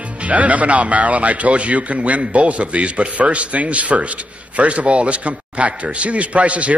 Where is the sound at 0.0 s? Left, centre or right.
Right.